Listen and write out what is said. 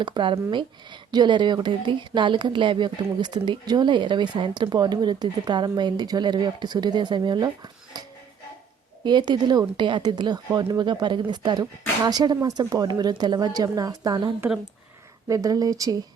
ప్రారంభమై జూలై 21 తేదీ 4:51 ముగుస్తుంది. జూలై 20 సాయంత్రం పౌర్ణమి తిథి ప్రారంభమైంది. జూలై 21 సూర్యోదయ సమయంలో ఏ తిథిలో ఉంటే ఆ తిథిలో పౌర్ణమిగా పరిగణిస్తారు. ఆషాఢ మాసం పౌర్ణమి రోజు తెల్లవారుజామున స్నానానంతరం నిద్రలేచి.